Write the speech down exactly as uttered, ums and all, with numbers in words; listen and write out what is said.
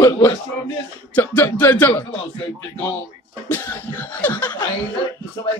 What? What? Show him this. Tell, tell, tell, tell her. Come on, sir. Just go on. I ain't let somebody.